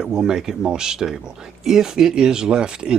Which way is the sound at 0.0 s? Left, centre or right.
Centre.